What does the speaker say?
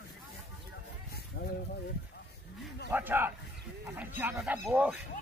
Valeu, valeu. Ó, Thiago. A Thiago da boca.